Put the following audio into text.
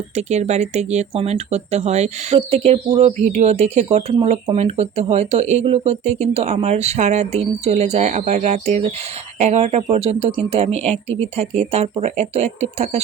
প্রত্যেকের বাড়িতে গিয়ে কমেন্ট করতে হয়, প্রত্যেকের পুরো ভিডিও দেখে গঠনমূলক কমেন্ট করতে হয়। তো এগুলো করতে কিন্তু আমার সারা দিন চলে যায়। আবার রাতের 11টা পর্যন্ত কিন্তু আমি অ্যাক্টিভই থাকি। তারপর এত অ্যাক্টিভ থাকা।